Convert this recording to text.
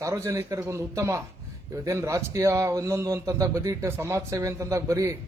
ಸಾರ್ವಜನಿಕರಿಗೊಂದು ಉತ್ತಮ, ಇವತ್ತೇನು ರಾಜಕೀಯ ಒಂದೊಂದು ಅಂತಂದಾಗ ಬದಿ ಇಟ್ಟು ಸಮಾಜ ಸೇವೆ ಅಂತಂದಾಗ ಬರೀ.